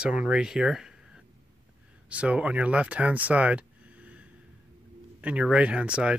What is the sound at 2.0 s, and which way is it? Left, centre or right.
Speech, centre.